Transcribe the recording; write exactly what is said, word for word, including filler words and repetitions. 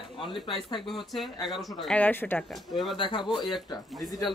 Only price থাকবে হচ্ছে এগারোশো টাকা। এগারোশো টাকা। তো এবার দেখাবো এই একটা ডিজিটাল।